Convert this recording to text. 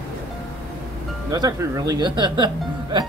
That's actually really good.